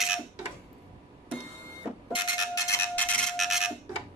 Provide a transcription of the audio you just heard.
(no speech)